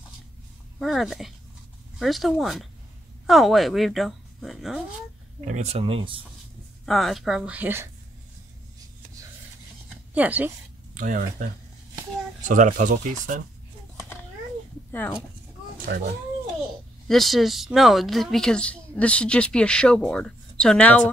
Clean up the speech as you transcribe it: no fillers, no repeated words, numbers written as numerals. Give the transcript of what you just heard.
Where are they? Where's the one? Oh, wait, we've done. Wait, no? Maybe it's in these. Ah, it's probably is. Yeah, see? Oh, yeah, right there. So is that a puzzle piece then? No. Sorry, bud. This is... No, because this should just be a show board. So now...